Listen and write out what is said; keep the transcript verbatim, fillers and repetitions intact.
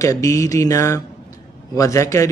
كبيرنا وذكرنا.